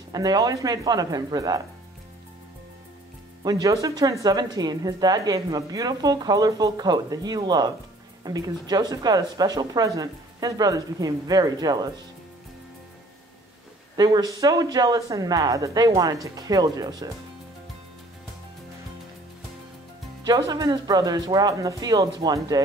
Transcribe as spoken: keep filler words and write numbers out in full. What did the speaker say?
and they always made fun of him for that. When Joseph turned seventeen, his dad gave him a beautiful, colorful coat that he loved, and because Joseph got a special present, his brothers became very jealous. They were so jealous and mad that they wanted to kill Joseph. Joseph and his brothers were out in the fields one day.